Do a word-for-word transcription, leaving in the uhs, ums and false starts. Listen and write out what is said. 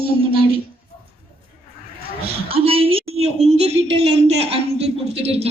முன்னாடி. ஆனா இனி உங்ககிட்ட இருந்து அன்பு கொடுத்துட்டு இருக்காங்க.